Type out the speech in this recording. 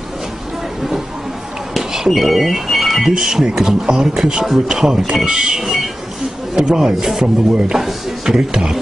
Hello, this snake is an Arcus Rhetoricus, derived from the word rita.